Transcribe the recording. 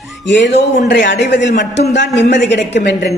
ஏதோ ஒன்றை அடைவதில் மட்டும்தான் நிம்மதி கிடைக்கும் என்ற.